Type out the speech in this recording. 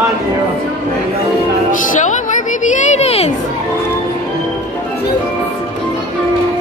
Show him where baby Aiden is.